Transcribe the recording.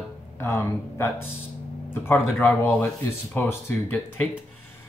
That's the part of the drywall that is supposed to get taped.